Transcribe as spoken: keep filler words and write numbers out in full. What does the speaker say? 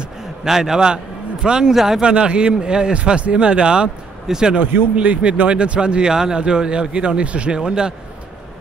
Nein, aber fragen Sie einfach nach ihm, er ist fast immer da, ist ja noch jugendlich mit neunundzwanzig Jahren, also er geht auch nicht so schnell unter.